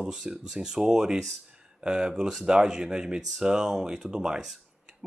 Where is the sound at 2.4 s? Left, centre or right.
Centre.